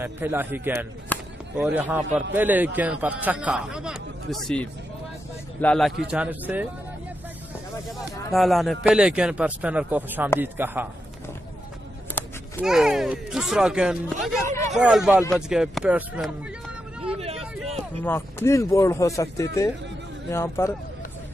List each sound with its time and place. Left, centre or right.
0.0 s a man's voice: centre
1.1 s a sound: centre
1.6 s a man's voice: centre
8.3 s a man's voice: centre
12.2 s a sound: centre
12.6 s a man's voice: centre
17.6 s speech: centre